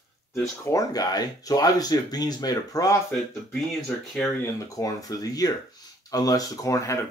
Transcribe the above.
This corn guy, so obviously if beans made a profit, the beans are carrying the corn for the year, unless the corn had a